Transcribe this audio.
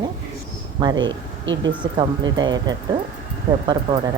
మరి ఈ dish complete అయ్యేటట్టు పెప్పర్ పౌడర్.